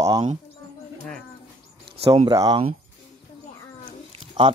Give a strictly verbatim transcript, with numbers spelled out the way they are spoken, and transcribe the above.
អង្គសូមព្រះអង្គអត់។